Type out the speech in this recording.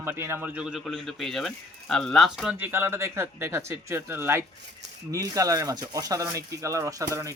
নাম্বারটি, এই নাম্বারে যোগাযোগ করলে কিন্তু পেয়ে যাবেন। আর লাস্ট ওয়ান যে কালারটা দেখাচ্ছে, লাইট নীল কালারের মাঝে অসাধারণ একটি কালার, অসাধারণ।